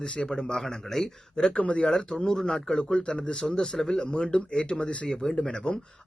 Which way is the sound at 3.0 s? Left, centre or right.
Left.